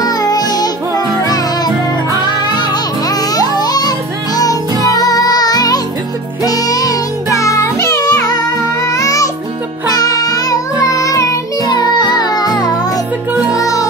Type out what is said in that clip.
Forever. Yours and yours is the kingdom, yours is the power, yours is the glory.